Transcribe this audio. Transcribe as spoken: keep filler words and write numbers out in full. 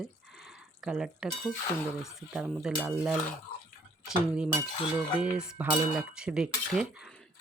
কালারটা খুব সুন্দর এসছে। তার মধ্যে লাল লাল চিংড়ি মাছগুলো বেশ ভালো লাগছে দেখতে।